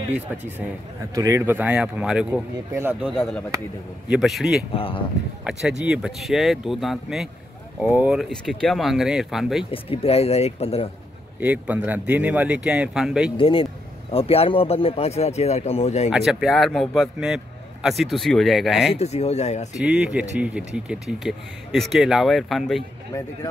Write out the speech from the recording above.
20-25 हैं। तो रेट बताएं आप हमारे को। ये पहला दो दांत वाला बछड़ी देखो। ये बछड़ी है? हाँ। अच्छा जी, ये बच्चा है दो दांत में। और इसके क्या मांग रहे हैं इरफान भाई? इसकी प्राइस है 1.15। 1.15। देने वाले क्या है इरफान भाई? देने और प्यार मोहब्बत में 5,000 6,000 कम हो जाएंगे। अच्छा, प्यार मोहब्बत में 80 तुसी हो जाएगा। 80 तुसी हो जाएगा। ठीक है ठीक है ठीक है ठीक है। इसके अलावा इरफान भाई? मैं दिख रहा।